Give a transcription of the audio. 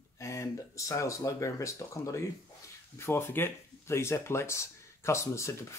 And sales@loadbearingvest.com.au. Before I forget, these epaulets, customers said to